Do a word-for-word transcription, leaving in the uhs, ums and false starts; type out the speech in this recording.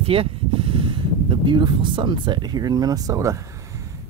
You the beautiful sunset here in Minnesota.